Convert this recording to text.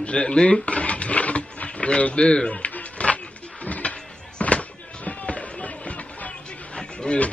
Shit me? Real deal.